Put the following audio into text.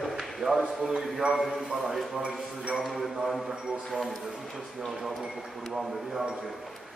Já disponuji vyjádřením pana hejtmana, že se žádného jednání takového s vámi nezúčastnil a žádnou podporu vám nevyjádřil.